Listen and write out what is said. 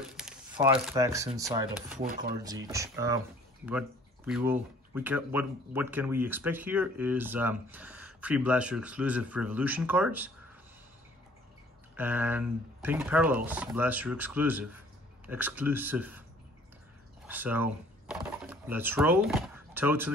5 packs inside of 4 cards each. What can we expect here is free blaster exclusive Revolution cards and pink parallels blaster exclusive. So let's roll. Totally.